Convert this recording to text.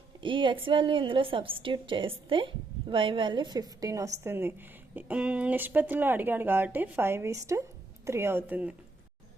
ఈ X value ఇందులో substitute చేస్తే వై వాల్యూ 15 వస్తుంది. నిష్పత్తిలో అడిగాడు కాబట్టి 5:3 అవుతుంది.